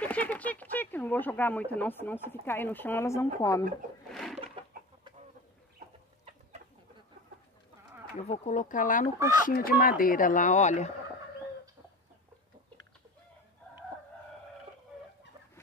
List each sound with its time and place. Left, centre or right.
0.0 s speech: centre
4.1 s a sound: centre
8.3 s speech: left